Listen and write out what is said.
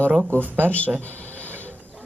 Року вперше.